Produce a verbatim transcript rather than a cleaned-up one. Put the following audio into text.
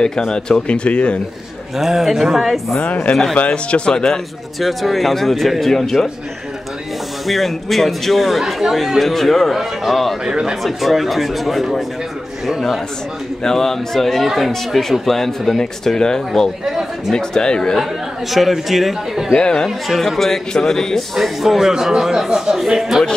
Kind of talking to you and No, In the face. No, in the face, just like that. Comes with the territory. you know? Comes with the territory. Do you enjoy it? We in, we endure it. We You endure it. Oh, nicely put. Trying to enjoy it right now. Yeah, nice. Now, um, so anything special planned for the next two days? Well, next day, really. Shot over Jet. Yeah, man. A couple of activities. Four wheel drive. Which